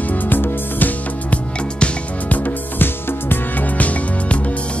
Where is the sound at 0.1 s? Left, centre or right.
Left.